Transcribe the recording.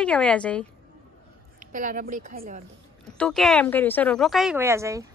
કે વયા જાય? પેલા રબડી ખાઈ લેવા દે. તું કે એમ કર્યું સૌરભ, રોકાઈ કે વયા જાય?